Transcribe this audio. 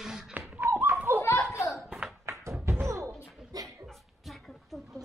Pleacă! Pleacă totul.